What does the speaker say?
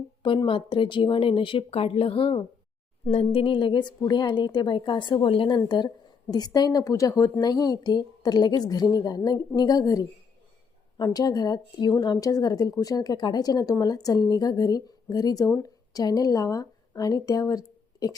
पण मात्र जीवाने नशीब काढलं हं. नंदिनी लगेच पुढे आले. ते बायका असं बोलल्यानंतर, दिसतंय ना पूजा होत नाही इथे, तर लगेच घरी निघा, निघा घरी. आमच्या घरात येऊन आमच्याच घरातील कुशारक्या काढायच्या ना तुम्हाला, चल निघा घरी. घरी जाऊन चॅनेल लावा आणि त्यावर एक.